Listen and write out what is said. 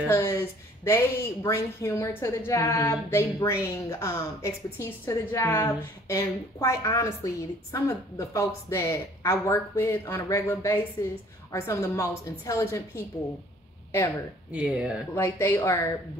Because they bring humor to the job. They bring expertise to the job. And quite honestly, some of the folks that I work with on a regular basis are some of the most intelligent people ever. Yeah. Like, they are